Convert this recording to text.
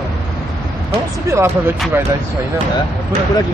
Vamos subir lá pra ver o que vai dar isso aí, né, mano? É, por aqui.